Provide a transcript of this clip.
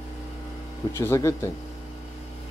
which is a good thing.